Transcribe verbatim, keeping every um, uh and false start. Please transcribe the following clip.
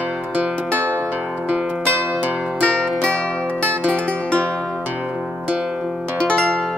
(no speech)